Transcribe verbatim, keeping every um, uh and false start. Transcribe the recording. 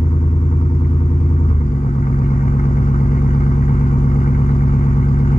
(no speech)